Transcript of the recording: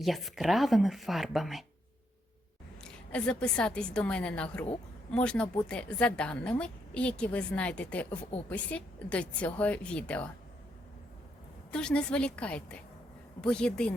Яскравими фарбами. Записатись до мене на гру можна буде за даними, які ви знайдете в описі до цього відео. Тож не зволікайте, бо єдине.